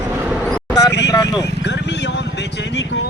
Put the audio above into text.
नमस्कार मित्रांनो. गर्मी एवं बेचैनी को।